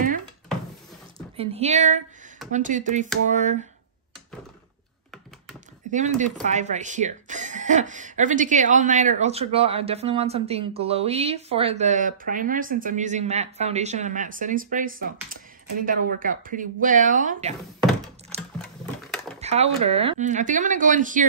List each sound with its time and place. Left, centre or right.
1.1 s speech: centre
5.9 s speech: centre
19.0 s a sound: centre
19.4 s speech: centre